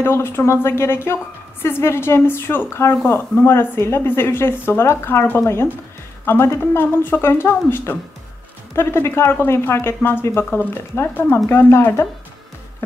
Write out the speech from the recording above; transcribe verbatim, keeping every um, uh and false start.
Oluşturmanıza gerek yok. Siz vereceğimiz şu kargo numarasıyla bize ücretsiz olarak kargolayın. Ama dedim ben bunu çok önce almıştım. Tabii tabii kargolayın, fark etmez, bir bakalım dediler. Tamam, gönderdim.